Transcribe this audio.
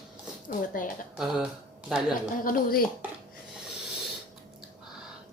เหงื่อแตกอะ เออ ได้เรื่องอยู่ ให้เขาดูสิ